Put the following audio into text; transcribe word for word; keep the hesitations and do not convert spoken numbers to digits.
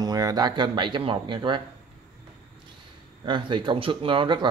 Đa kênh bảy chấm một nha các bác. À, thì công suất nó rất là.